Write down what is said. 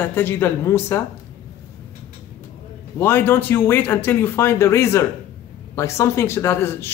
تجد الموسى? Why don't you wait until you find the razor? Like something that is